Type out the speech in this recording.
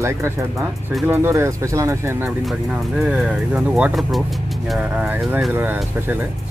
Lycra shirt தான். So இதில் வந்து ஒரு ஸ்பெஷலான விஷயம் என்ன அப்படின்னு பார்த்தீங்கன்னா வந்து இது வந்து வாட்டர் ப்ரூஃப். இதுதான் இதில் ஸ்பெஷலு.